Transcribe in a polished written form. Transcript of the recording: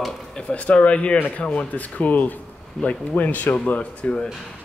If I start right here and I kind of want this cool like windshield look to it.